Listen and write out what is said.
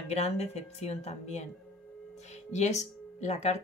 Gran decepción también. Y es la carta.